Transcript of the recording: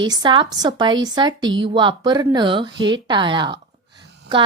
साफसफाईसाठी वापरणं हे टाळा.